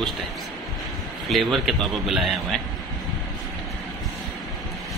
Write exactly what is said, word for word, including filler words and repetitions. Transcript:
उस टाइप से फ्लेवर के तौर पर मिलाए हुए हैं।